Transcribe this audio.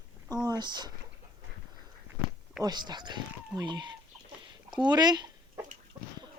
Ось. Ось так мої кури.